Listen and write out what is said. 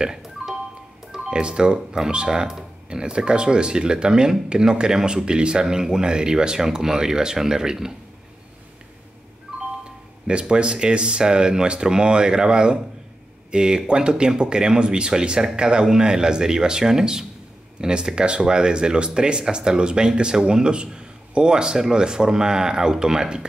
Esto vamos a, en este caso, decirle también que no queremos utilizar ninguna derivación como derivación de ritmo. Después es nuestro modo de grabado. ¿Cuánto tiempo queremos visualizar cada una de las derivaciones? En este caso va desde los 3 hasta los 20 segundos, o hacerlo de forma automática.